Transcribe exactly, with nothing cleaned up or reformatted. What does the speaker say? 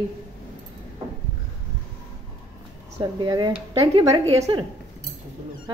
Sir भी आ गए, टंकी भर गई है सर।